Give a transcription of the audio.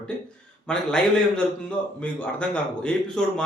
మనకి లైవ్లో ఏం జరుగుతుందో మీకు అర్థం కాకు. ఏ ఎపిసోడ్.